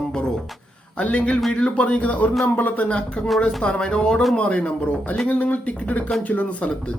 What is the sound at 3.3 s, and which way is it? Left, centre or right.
A man's voice, centre.